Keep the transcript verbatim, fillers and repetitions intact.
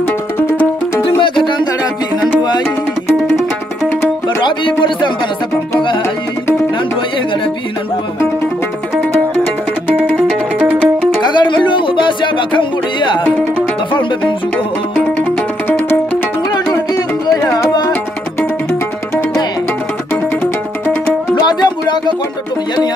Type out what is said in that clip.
Ndima katangara pi nan duwa yi. Barabi bor sambana sapan paga yi nan duwa ye gara pi nan duwa. Kagar malu ba sha ba kan wuriya ba fal ba bin zugo. Ngura du bi ngo ya ba. Lo de mbura ka kwando to yel.